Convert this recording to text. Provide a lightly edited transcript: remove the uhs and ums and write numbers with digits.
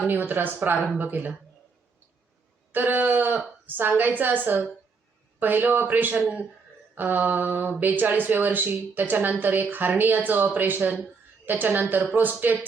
अग्निहोत्रास प्रारंभ केला. तर सांगायचं असं, पहिलं ऑपरेशन 42व्या वर्षी, त्याच्यानंतर एक हार्नियाचं ऑपरेशन, त्याच्यानंतर प्रोस्टेट.